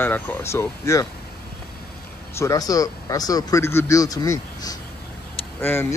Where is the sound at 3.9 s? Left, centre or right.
Left.